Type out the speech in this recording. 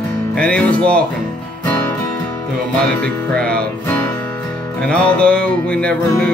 And he was walking through a mighty big crowd. And although we never knew